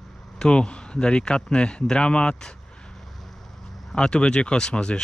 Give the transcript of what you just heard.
Tu delikatny dramat, a tu będzie kosmos jeszcze.